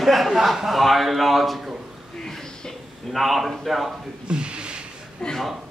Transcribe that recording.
Biological. Not adopted. Not.